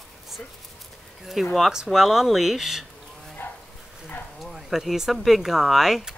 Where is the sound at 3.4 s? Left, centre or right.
Left.